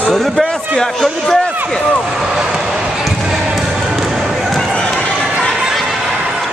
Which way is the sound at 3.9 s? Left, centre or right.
Centre.